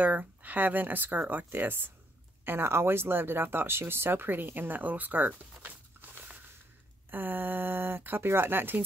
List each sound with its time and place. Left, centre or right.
0.0 s speech: right